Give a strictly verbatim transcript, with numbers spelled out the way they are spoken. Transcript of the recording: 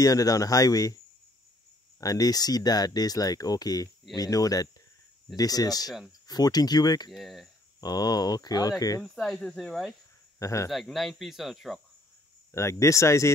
On the down the highway and they see that, they's like, okay, we Yeah. know that It's this is production. fourteen cubic. Yeah. Oh, okay, okay. I like them sizes here, right? Uh-huh. It's like nine piece on a truck. Like this size here.